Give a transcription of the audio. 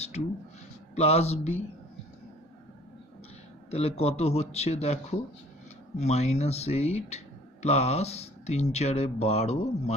Two plus B. তাহলে কত হচ্ছে দেখো, -8 প্লাস তিন চারে 12।